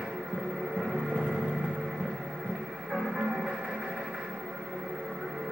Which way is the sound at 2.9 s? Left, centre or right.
Centre.